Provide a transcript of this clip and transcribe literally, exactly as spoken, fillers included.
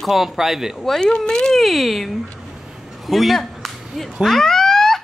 Call in private. What do you mean? Who you? Not, you who? Ah!